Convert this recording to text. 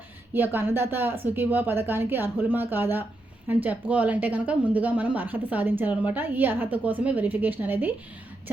ఈ యొక్క అన్నదాత సుఖీభవ పథకానికి అర్హులమా కాదా అని చెప్పుకోవాలంటే కనుక ముందుగా మనం అర్హత సాధించాలన్నమాట. ఈ అర్హత కోసమే వెరిఫికేషన్ అనేది.